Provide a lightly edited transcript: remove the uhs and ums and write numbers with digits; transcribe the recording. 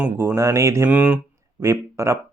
గుణనిధిం. విప్ర.